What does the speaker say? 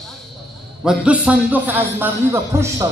و دو صندوق از مرمی به پشت.